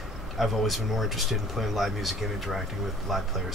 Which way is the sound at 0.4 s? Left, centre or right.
Centre.